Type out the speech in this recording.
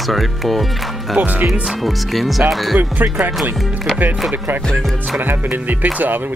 Sorry, pork skins. Pork skins. We're pre-crackling. It's prepared for the crackling that's going to happen in the pizza oven.